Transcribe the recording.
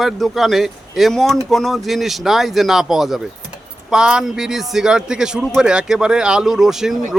দোকানে এমন কোনো জিনিস নাই যে না পাওয়া যাবে। পান, বিড়ি, সিগারেট থেকে শুরু করে একেবারে আলু, রসুন।